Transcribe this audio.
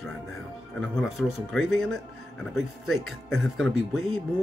Right now, and I'm gonna throw some gravy in it and a big steak, and it's gonna be way more.